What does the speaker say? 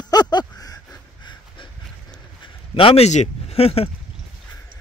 남의 집.